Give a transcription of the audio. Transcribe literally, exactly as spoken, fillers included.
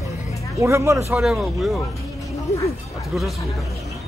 오랜만에 촬영하고요. 하여튼 그렇습니다.